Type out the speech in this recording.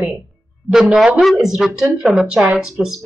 The novel is written from a child's perspective.